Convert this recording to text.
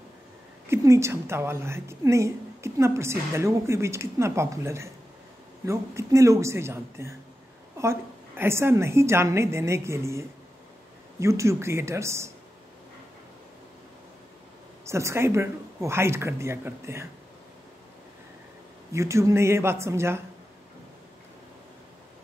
कितनी क्षमता वाला है, कितना प्रसिद्ध है, लोगों के बीच कितना पॉपुलर है, कितने लोग इसे जानते हैं। और ऐसा नहीं जानने देने के लिए YouTube creators subscriber को हाइड कर दिया करते हैं। YouTube ने ये बात समझा।